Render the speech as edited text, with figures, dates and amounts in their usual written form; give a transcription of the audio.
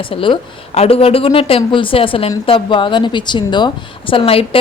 అసలు అడుగడుగున టెంపుల్సే, అసలు ఎంత బాగా అనిపించిందో. అసలు నైట్.